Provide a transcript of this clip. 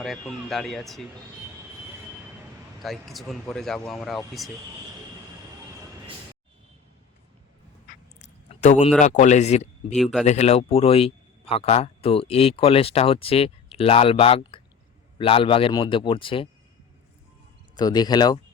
আমরা এখন দাঁড়িয়ে আছি, তাই কিছুক্ষণ পরে যাব আমরা অফিসে। তো বন্ধুরা, কলেজের ভিউটা দেখে নাও, পুরোই ফাঁকা। তো এই কলেজটা হচ্ছে লালবাগের মধ্যে পড়ছে। তো দেখে নাও।